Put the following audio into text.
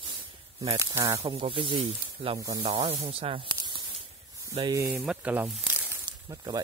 Mệt thà không có cái gì, lồng còn đó cũng không sao. Đây mất cả lồng, mất cả bẫy.